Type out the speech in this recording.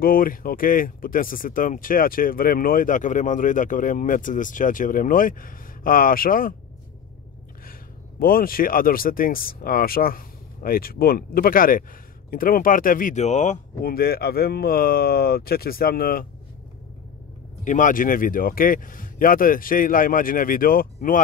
Logo-uri, ok? Putem să setăm ceea ce vrem noi, dacă vrem Android, dacă vrem Mercedes, ceea ce vrem noi. Așa. Bun, și other settings, așa, aici. Bun, după care intrăm în partea video, unde avem ceea ce înseamnă imagine video, ok? Iată și la imaginea video, nu.